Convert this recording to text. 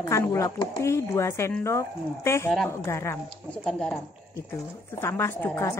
Gula putih 2 sendok teh garam. Masukkan garam. Itu tambah cuka.